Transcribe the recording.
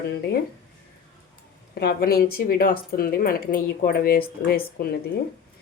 రవ్వ నుంచి విడి వస్తుంది మనకి నెయ్యి కూడా వేసుకున్నది.